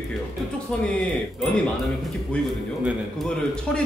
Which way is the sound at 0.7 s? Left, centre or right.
Centre.